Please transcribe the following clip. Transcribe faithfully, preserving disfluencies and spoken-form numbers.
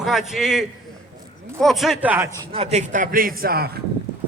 I poczytać na tych tablicach.